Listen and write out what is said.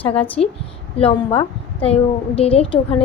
কাছাকাছি লম্বা, তাই ও ডিরেক্ট ওখানে।